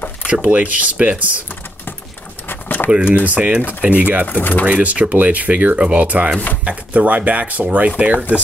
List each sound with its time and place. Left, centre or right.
0.3 s speech: right
2.4 s keys jangling: left
2.9 s speech: centre
4.3 s speech: left
4.6 s speech: right